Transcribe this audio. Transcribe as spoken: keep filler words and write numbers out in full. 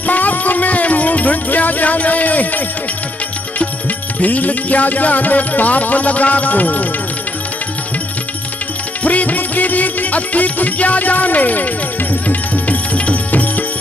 बात में मूढ़ क्या जाने, भील क्या जाने पाप लगा को, प्रीत की रीत अतीत क्या जाने।